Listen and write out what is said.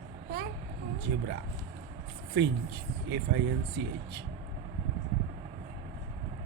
Zebra. Finch, FINCH.